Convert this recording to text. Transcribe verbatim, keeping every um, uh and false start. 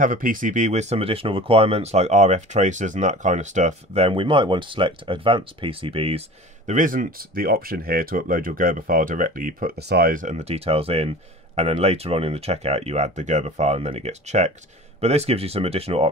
Have a P C B with some additional requirements like R F traces and that kind of stuff, then we might want to select advanced P C Bs. There isn't the option here to upload your Gerber file directly. You put the size and the details in, and then later on in the checkout you add the Gerber file and then it gets checked. But this gives you some additional